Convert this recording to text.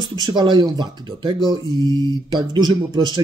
Prostu przywalają VAT do tego i tak w dużym uproszczeniu.